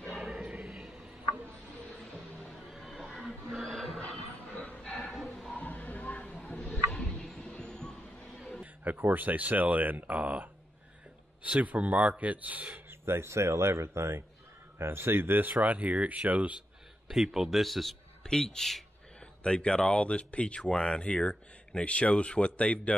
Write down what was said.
Of course, they sell in supermarkets. They sell everything. Now, see this right here? It shows people this is peach. They've got all this peach wine here, and it shows what they've done.